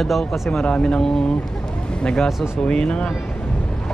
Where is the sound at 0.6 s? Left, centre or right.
Left.